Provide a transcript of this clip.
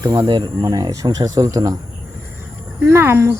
তোমাদের মানে সংসার চলতো না? না।